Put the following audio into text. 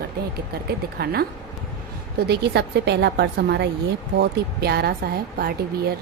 करते हैं एक एक करके दिखाना। तो देखिए सबसे पहला पर्स हमारा ये बहुत ही प्यारा सा है, पार्टी वियर।